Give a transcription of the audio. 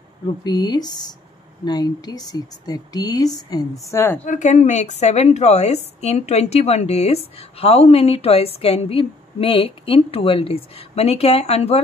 Rupees 96, that is answer. Anwar can make 7 toys in 21 days. How many toys can we make in 12 days? माने क्या है, अनवर।